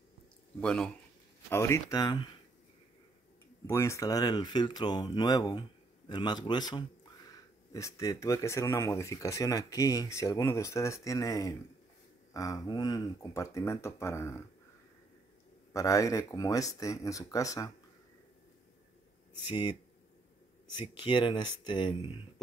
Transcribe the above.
Bueno, ahorita voy a instalar el filtro nuevo, el más grueso. Tuve que hacer una modificación aquí. Si alguno de ustedes tiene un compartimento para aire como este en su casa, si quieren,